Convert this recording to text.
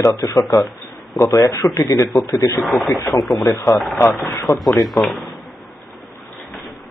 রাজ্য সরকার। গত 61 দিনের মধ্যে দেশে কোভিড সংক্রমণের হার আজ সর্বনিম্ন।